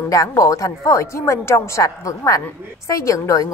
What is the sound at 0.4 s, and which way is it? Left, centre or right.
A woman's voice, left.